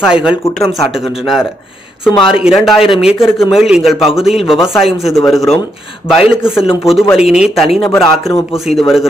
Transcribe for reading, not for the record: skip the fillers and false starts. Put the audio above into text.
விவசாயிகள் குற்றம் சாட்டுகின்றனர். சுமார் 2000 ஏக்கருக்கு மேல் எங்கள் பகுதியில் விவசாயம் செய்து வருகிறோம். வயலுக்கு செல்லும் பொது வழியினை தனிநபர் ஆக்கிரமிப்பு செய்து வருகிறார்.